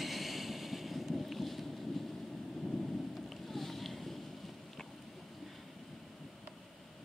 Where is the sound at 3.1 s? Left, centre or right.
Centre.